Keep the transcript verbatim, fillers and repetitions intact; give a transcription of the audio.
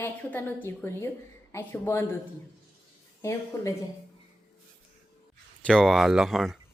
આંખું તો નહોતી ખુલ્યું, આંખું બંધ હતી, હે ખુલે જાય. જો આ લહણ.